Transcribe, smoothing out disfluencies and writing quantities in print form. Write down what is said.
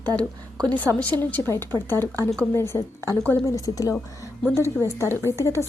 కొన్ని సమస్యల నుంచి బయటపడతారు. అనుకూలమైన స్థితిలో ముందడుగు వేస్తారు. వ్యక్తిగత